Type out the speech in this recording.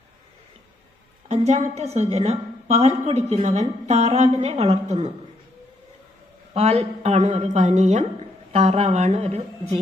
അഞ്ചാമത്തെ സൂചന, പാൽ കുടിക്കുന്നവൻ താറാവിനെ വളർത്തുന്നു. പാൽ ആണ് ഒരു പാനീയം, താറാവാണ് ഒരു.